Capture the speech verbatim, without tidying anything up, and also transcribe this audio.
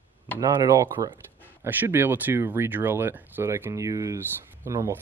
Not at all correct. I should be able to re-drill it so that I can use the normal.